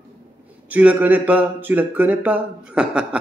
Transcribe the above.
Tu la connais pas, tu la connais pas.